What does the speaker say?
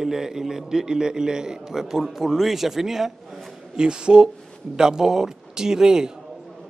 Pour lui, c'est fini. Hein. Il faut d'abord tirer.